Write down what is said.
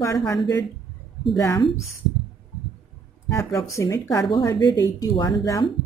Per 100 grams approximate, carbohydrate 81 gram.